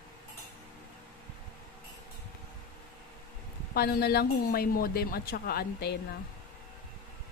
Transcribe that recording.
Paano na lang kung may modem at saka antena?